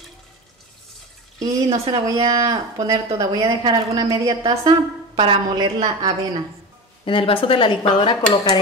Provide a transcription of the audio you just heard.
Y no se la voy a poner toda, voy a dejar alguna media taza para moler la avena. En el vaso de la licuadora colocaré